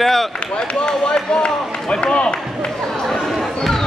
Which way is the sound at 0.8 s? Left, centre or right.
Left.